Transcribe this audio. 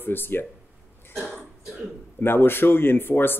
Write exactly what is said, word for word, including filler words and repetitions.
Yet. And I will show you in four.